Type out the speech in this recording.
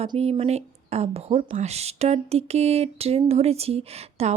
আমি মানে ভোর 5টার দিকে ট্রেন ধরেছি, তাও।